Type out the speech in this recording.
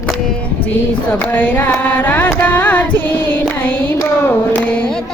ચીસ ભૈરા રાધાજી નહીં બોલે.